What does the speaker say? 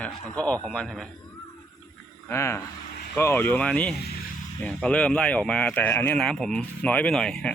มันก็ออกของมันเห็นไหม ก็ออกอยู่ประมาณนี้ เนี่ยก็เริ่มไล่ออกมาแต่อันนี้น้ำผมน้อยไปหน่อยฮะ